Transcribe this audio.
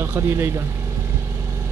القرية ليلا.